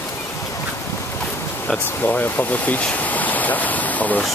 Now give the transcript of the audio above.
That's La Jolla Public Beach. Yeah. All those.